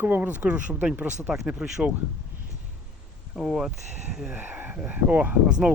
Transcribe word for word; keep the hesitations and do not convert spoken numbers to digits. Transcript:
Вам розкажу, щоб день просто так не пройшов. От. О, знову.